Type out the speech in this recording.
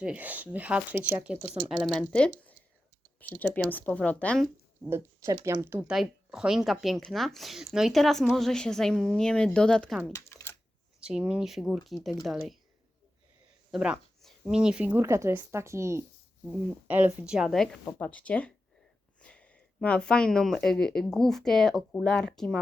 wyhaczyć, jakie to są elementy. Przyczepiam z powrotem. Doczepiam tutaj. Choinka piękna. No i teraz może się zajmiemy dodatkami. Czyli minifigurki i tak dalej. Dobra. Minifigurka to jest taki elf dziadek. Popatrzcie. Ma fajną główkę, okularki ma.